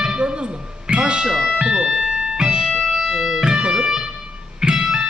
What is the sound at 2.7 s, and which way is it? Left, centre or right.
Music, centre.